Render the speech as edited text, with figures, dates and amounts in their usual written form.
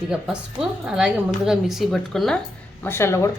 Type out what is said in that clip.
ఇక పసుపు, అలాగే ముందుగా మిక్సీ పట్టుకున్న మసాలా కూడా.